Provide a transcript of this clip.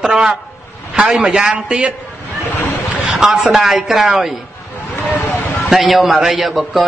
ទ្រព្យហើយម្យ៉ាងទៀតអត់ស្ដាយក្រោយ។ អ្នកញោមអរិយបុគ្គល។